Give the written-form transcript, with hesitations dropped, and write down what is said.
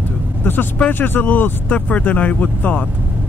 The suspension is a little stiffer than I would thought.